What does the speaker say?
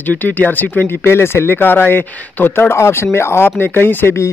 TRC20 पहले से लिखा रहा है। तो थर्ड ऑप्शन में आपने कहीं से भी।